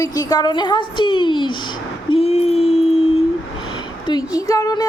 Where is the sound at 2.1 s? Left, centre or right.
Left.